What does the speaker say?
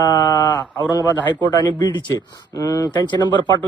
Aurangabad high court आणि बीडचे, त्यांचे number पाठवू.